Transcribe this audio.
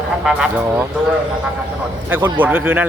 เหรอ ไอ้คนบ่นก็คือนั่น